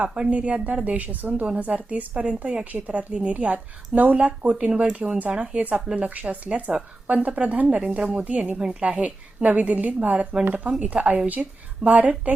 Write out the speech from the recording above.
कापड निर्यातदार देश असून 2030पर्यंत या क्षेत्रातली निर्यात 9 लाख कोटींवर घेऊन जाणं हेच आपलं लक्ष्य असल्याचं पंतप्रधान नरेंद्र मोदी यांनी म्हटलं आहे. नवी दिल्लीत भारत मंडपम इथं आयोजित भारत टेक्स.